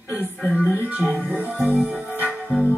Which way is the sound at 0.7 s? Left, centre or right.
Right.